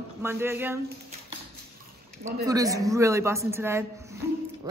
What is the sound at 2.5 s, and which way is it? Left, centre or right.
Speech, centre.